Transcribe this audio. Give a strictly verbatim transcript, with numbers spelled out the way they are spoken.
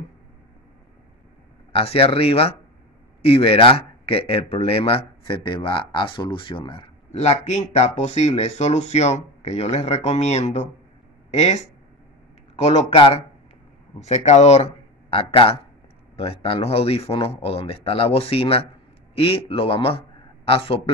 Hacia arriba y verás que el problema se te va a solucionar. La quinta posible solución que yo les recomiendo es colocar un secador acá donde están los audífonos o donde está la bocina y lo vamos a soplar.